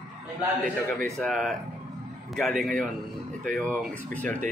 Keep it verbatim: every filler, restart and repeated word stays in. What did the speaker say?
Dito kami sa Gali ngayon. Ito yung specialty.